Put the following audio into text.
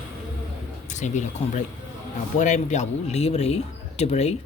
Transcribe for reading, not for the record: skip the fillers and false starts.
ဆင်းပြီးတော့ခွန် break ပွဲတိုင်းမပြောက်ဘူး။4 break 1 break။